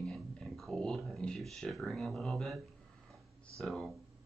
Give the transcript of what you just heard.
And cold. I think she was shivering a little bit. So.